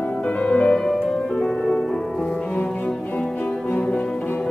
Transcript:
(no speech)